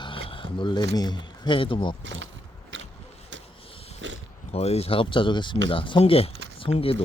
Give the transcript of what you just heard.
놀래미 회도 먹고 거의 자급자족했습니다. 성게도.